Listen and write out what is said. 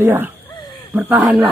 Ya, bertahanlah.